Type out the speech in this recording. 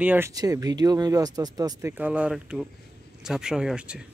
নিয়ে আসছে video, maybe আস্তে আস্তে আস্তে কালার একটু ঝাপসা হয়ে আসছে।